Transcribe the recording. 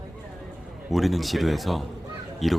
우리는 지루해서.